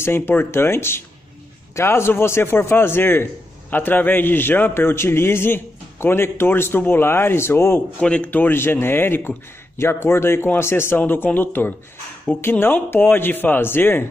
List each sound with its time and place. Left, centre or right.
0.0 s a man's voice: left
8.0 s speech: left
8.3 s a man's voice: left
8.5 s a man's voice: left
11.0 s a man's voice: left